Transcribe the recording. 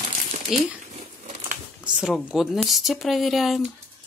И срок годности проверяем.